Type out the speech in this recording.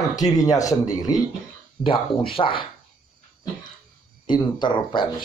Dirinya sendiri, tidak usah intervensi.